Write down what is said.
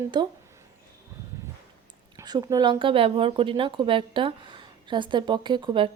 কিন্তু শুকনো লঙ্কা ব্যবহার করি না খুব একটা, স্বাস্থ্যের পক্ষে খুব একটা।